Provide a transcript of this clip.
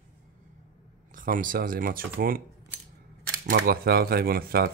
5 زي ما تشوفون. مرة ثالثة، يبون الثالثة.